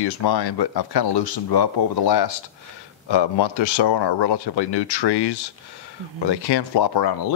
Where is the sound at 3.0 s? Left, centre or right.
Left.